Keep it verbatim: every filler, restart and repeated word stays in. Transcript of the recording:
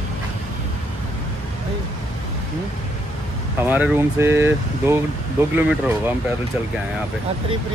हमारे रूम से दो दो किलोमीटर होगा, हम पैदल चल के आए हैं यहाँ पे।